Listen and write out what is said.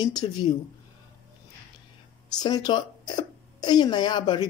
Interview, Senator Enyinnaya Abaribe.